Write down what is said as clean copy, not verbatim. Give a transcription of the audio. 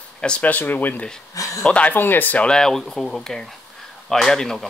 Especially windy，好大風嘅時候咧，好好好驚。我而家變到咁。